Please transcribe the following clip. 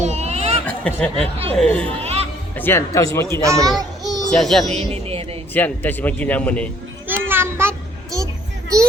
ອາຊຽນ ເຈົ້າຊິມາกินหยังมื้อนี้ เซียน เซียน เซียน เจ้าสิมากินหยังมื้อนี้ กินน้ำบัดจิต